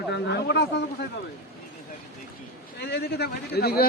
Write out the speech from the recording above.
ওটা আস্তে আস্তে কোথায় যাবে? এদিকে দেখো, এদিকে।